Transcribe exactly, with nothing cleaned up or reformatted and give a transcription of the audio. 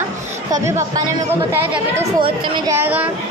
तो अभी पापा ने मेरे को बताया जब तो फोर्थ में जाएगा।